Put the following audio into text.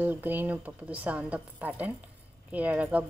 க்ரீனும் இப்போ புதுசாக அந்த பேட்டர்ன். கீழே அழகாக.